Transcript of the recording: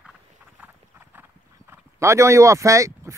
Nagyon jó a fej.